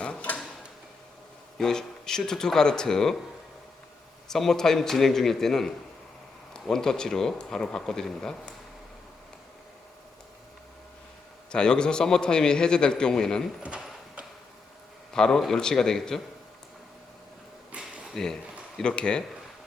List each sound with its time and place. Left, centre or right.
0.0 s tick-tock: centre
1.5 s a man's voice: centre
4.3 s a man's voice: centre
11.5 s a man's voice: centre
13.6 s speech: centre
15.1 s a man's voice: centre
17.7 s a sound: centre
18.0 s a sound: centre
18.8 s a man's voice: centre